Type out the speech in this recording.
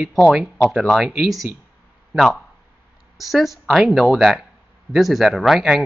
Midpoint of the line AC. Now, since I know that this is at a right angle,